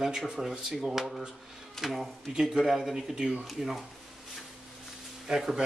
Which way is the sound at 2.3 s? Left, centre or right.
Centre.